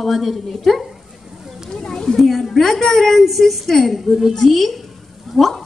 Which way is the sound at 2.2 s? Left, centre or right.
Centre.